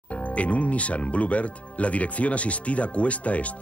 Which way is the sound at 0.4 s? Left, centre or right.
Left.